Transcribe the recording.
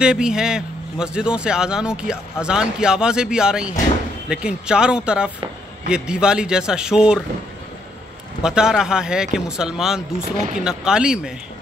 भी हैं, मस्जिदों से अज़ान की आवाज़ें भी आ रही हैं, लेकिन चारों तरफ ये दिवाली जैसा शोर बता रहा है कि मुसलमान दूसरों की नक्काली में।